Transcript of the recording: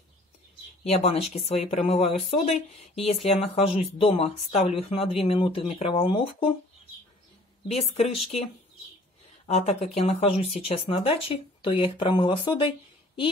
Я баночки свои промываю содой. И если я нахожусь дома, ставлю их на 2 минуты в микроволновку без крышки. А так как я нахожусь сейчас на даче, то я их промыла содой. И